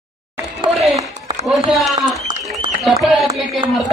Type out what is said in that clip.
ನೋಡಿ, ಬಹುಶಃ ಚಪ್ಪಾಳೆ ಹಾಕ್ಲಿಕ್ಕೆ.